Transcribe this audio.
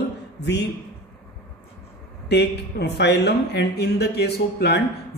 We take phylum, and in the case of plant